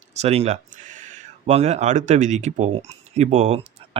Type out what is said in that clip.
சரிங்களா? வாங்க அடுத்த விதிக்கு போவோம். இப்போது